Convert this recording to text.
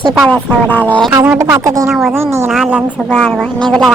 சீப்பாக பேசக்கூடாது. அது மட்டும் பார்த்துட்டீங்கன்னா போதும். இன்னைக்கு நாள்ல இருந்து சூப்பராக இருக்கும். இன்னைக்குள்ள.